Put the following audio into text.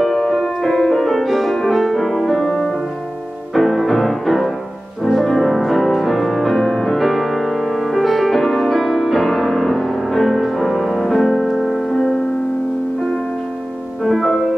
(no speech)